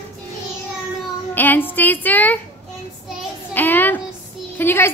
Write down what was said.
And Stacer. And can you guys